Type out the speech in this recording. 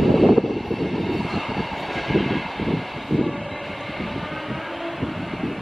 (no speech)